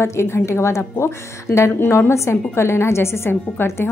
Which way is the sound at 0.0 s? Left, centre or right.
Left.